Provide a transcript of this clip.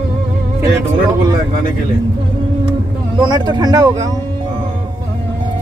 फिर डोनट बोल रहा है खाने के लिए। डोनट तो ठंडा होगा।